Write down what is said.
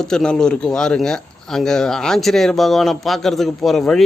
நல்லூருக்கு வாருங்க. அங்கே ஆஞ்சநேயர் பகவானை பார்க்குறதுக்கு போகிற வழி.